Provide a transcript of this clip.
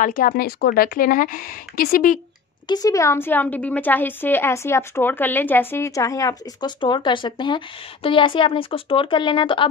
के आपने इसको रख लेना है किसी भी आम से आम डिब्बी में, चाहे इससे ऐसे ही आप स्टोर कर लें, जैसे ही चाहें आप इसको स्टोर कर सकते हैं। तो ये ऐसे ही आपने इसको स्टोर कर लेना है। तो अब।